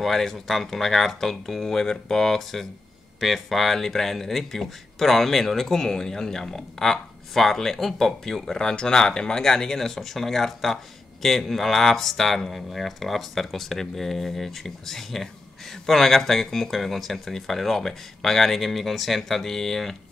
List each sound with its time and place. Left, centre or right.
0.0 s speech: centre